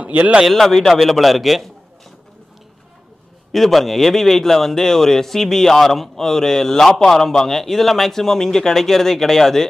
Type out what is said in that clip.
எல்லா வெயிட்டும் அவைலபிளாக இருக்குது. இது பாருங்க, ஹெவி வெயிட்ல வந்து ஒரு சிபி ஆரம், ஒரு லாப்பா ஆரம்பாங்க. இதெல்லாம் மேக்ஸிமம் இங்கே கிடைக்கிறதே கிடையாது.